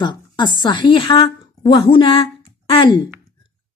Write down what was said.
الصحيحة، وهنا